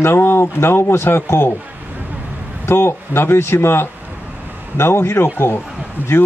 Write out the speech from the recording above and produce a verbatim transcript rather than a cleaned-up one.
直政公と鍋島直弘公。